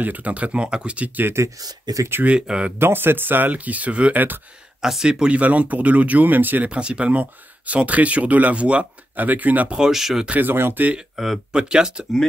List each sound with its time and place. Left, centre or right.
0.0 s speech: right
0.9 s speech: right
1.2 s speech: right
2.2 s speech: right
2.8 s speech: right
4.8 s speech: centre
5.2 s speech: right
6.7 s speech: right
9.1 s speech: right
9.8 s speech: centre
10.3 s speech: right
11.0 s speech: centre